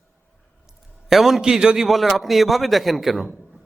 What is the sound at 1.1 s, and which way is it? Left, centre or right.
Speech, centre.